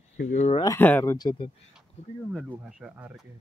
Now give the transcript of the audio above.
Re chota. ¿Por qué queda una luz allá? Arre, que